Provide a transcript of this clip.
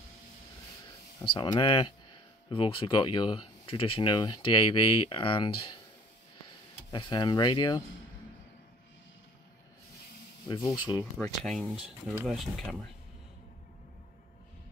That's that one there. We've also got your traditional DAB and FM radio. We've also retained the reversing camera.